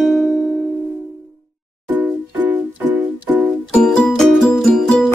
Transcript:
(no speech)